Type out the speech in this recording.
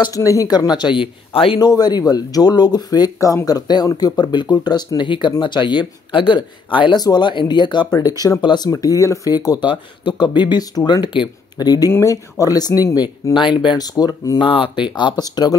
Trust नहीं करना चाहिए। I know very well, जो लोग फेक काम करते हैं उनके ऊपर बिल्कुल ट्रस्ट नहीं करना चाहिए। अगर आईएलटीएस वाला इंडिया का prediction plus material fake होता तो कभी भी स्टूडेंट के रीडिंग में और लिसनिंग में 9 बैंड स्कोर ना आते। आप स्ट्रगल।